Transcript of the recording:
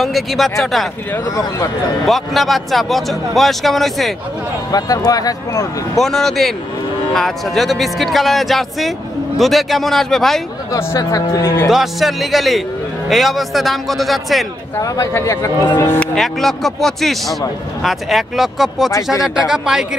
সঙ্গে কি বাচ্চা ওটা? বকনা বাচ্চা। বয়স কেমন হয়েছে? বাচ্চার বয়স আজ 15 দিন। 15 দিন। আচ্ছা, যেহেতু বিস্কিট কালারের জার্সি, দুধে কেমন আসবে ভাই? 10 থাকছে। 10 লিগালি। এই অবস্থায় দাম কত যাচ্ছেন? ভাই খালি 1,25,000। 1,25,000। আচ্ছা, 1,25,000 টাকা পাইকারি।